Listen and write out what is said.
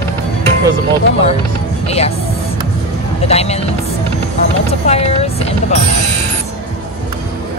Because of multipliers. Yes. The diamonds are multipliers in the bonus.